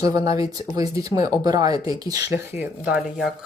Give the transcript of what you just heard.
Можливо, навіть ви з дітьми обираєте якісь шляхи далі, як.